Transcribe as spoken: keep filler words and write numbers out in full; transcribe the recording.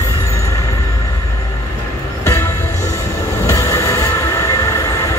(no speech)